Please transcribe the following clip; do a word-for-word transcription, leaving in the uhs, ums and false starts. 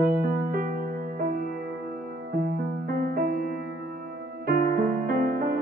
(no speech)